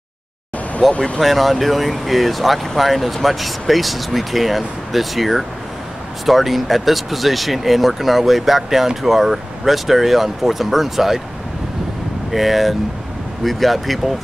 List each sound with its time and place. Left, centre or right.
0.9 s speech: left
1.2 s speech: centre
12.3 s speech: centre